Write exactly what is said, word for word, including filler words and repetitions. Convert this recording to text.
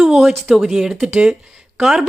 OH தொகுதியை எடுத்துட்டு carbon.